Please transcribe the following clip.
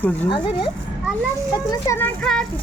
Alırız. Bakın mesela ben kart.